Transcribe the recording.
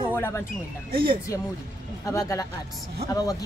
Owola abantu mwenna gye muli abaagala art, abawagira.